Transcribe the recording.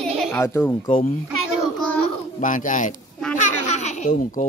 ឲ្យទូបង្គំ បានឆ្អែត ទូបង្គំ។